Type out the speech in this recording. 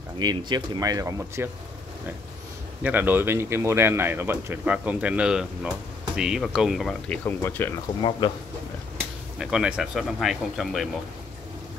Cả nghìn chiếc thì may ra có một chiếc. Đấy. Nhất là đối với những cái model này nó vận chuyển qua container, nó dí và công các bạn thì không có chuyện là không móp đâu. Đấy, con này sản xuất năm 2011.